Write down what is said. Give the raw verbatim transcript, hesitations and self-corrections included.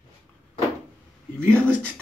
If you ever.